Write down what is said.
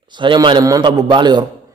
Sadio Mané mental bu baax la yor.